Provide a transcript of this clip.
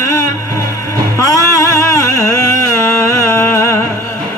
आ.